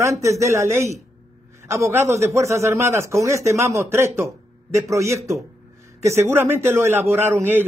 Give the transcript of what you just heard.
Ignorantes de la ley, abogados de Fuerzas Armadas con este mamotreto de proyecto que seguramente lo elaboraron ellos.